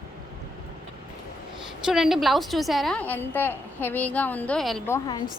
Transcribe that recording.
చూడండి, బ్లౌజ్ చూసారా ఎంత హెవీగా ఉందో, ఎల్బో హ్యాండ్స్.